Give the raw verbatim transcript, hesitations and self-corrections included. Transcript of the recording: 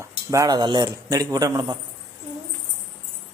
ಬೇಡ, ಅದು ಅಲ್ಲೇ ಇರಲಿ. ನಡಿ, ಊಟ ಮಾಡಬಾ.